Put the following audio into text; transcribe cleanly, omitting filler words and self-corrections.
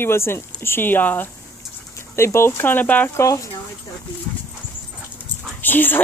They both kind of back off. No, it's Sophie. She's like.